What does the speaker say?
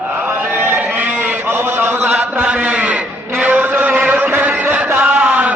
আমাদের এই অবযাত্রাকে কেউ যদি রুখে দিতে চান।